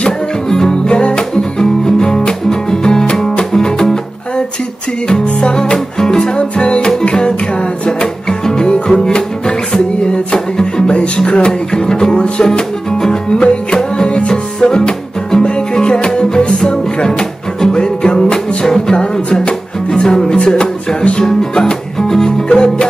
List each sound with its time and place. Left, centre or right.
0.0 s music: centre